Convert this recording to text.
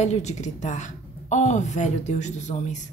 Velho de gritar, ó velho Deus dos homens.